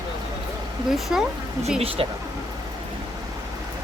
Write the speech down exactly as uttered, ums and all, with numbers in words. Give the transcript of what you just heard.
দুইশো দুশো বিশ টাকা।